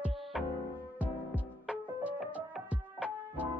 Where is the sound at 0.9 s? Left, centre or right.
Right.